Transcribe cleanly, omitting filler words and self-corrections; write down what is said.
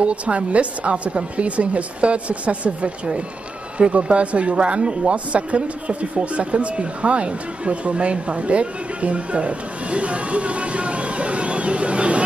All-time list after completing his third successive victory. Rigoberto Uran was second, 54 seconds behind, with Romain Bardet in third.